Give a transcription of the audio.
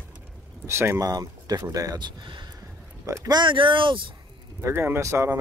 Same mom, different dads. But come on, girls! They're going to miss out on